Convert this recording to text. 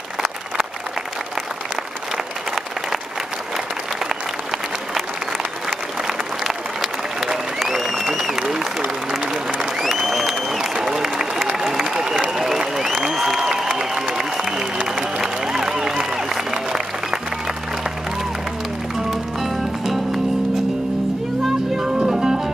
We love you!